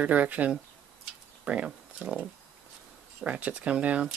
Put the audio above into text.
Direction, bring them. Little ratchets come down.